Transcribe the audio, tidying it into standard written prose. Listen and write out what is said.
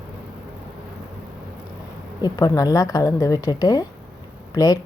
இப்போ நல்லா கலந்து விட்டுட்டு பிளேட்.